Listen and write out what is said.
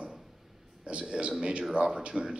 As a major opportunity.